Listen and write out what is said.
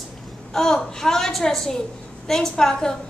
Oh, how interesting. Thanks, Paco.